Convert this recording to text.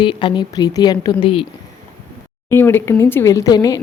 అని ప్రీతి అంటుంది. ఈవిడ ఇక్కడి నుంచి వెళ్తేనే.